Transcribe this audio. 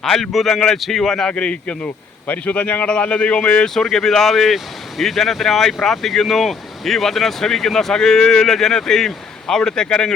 അത്ഭുതങ്ങളെ ചെയ്യുവാൻ ആഗ്രഹിക്കുന്നു. പരിശുദ്ധ ഞങ്ങളുടെ നല്ല ദൈവമേ, സ്വർഗ്ഗപിതാവേ, ഈ ജനത്തിനായി പ്രാർത്ഥിക്കുന്നു. ഈ വചനം ശ്രവിക്കുന്ന സകല ജനത്തെയും അവിടുത്തെ കരങ്ങൾ.